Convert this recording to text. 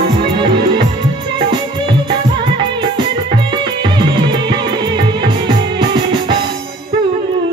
चढ़ती जवानी सर पे। तू।